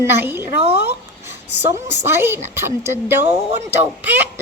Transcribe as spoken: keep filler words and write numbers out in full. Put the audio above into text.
ไหนหรอก สงสัยนะท่านจะโดนเจ้าแพะ